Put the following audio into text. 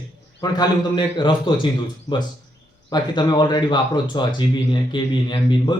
પણ ખાલી હું તમને એક રસ્તો ચીંધું છું બસ. બાકી તમે ઓલરેડી વાપરો જ છો આ જીબી ને કેબી ને એમબી.